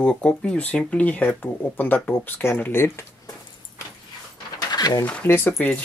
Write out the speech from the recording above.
Do a copy, you simply have to open the top scanner lid and place a page.